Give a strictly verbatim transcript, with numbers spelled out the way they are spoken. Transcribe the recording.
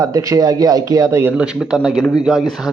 ಅಧ್ಯಕ್ಷೆಯಾಗಿ ಆಯ್ಕೆಯಾದ ಎನ್ ಲಕ್ಷ್ಮಿ ತನ್ನ ಗೆಲುವಿಗಾಗಿ ಸಹ.